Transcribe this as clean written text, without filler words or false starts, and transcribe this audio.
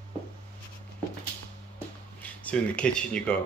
So in the kitchen you've got